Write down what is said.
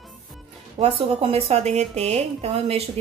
O açúcar começou a derreter, então eu mexo